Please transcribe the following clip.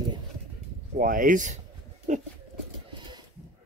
Wise.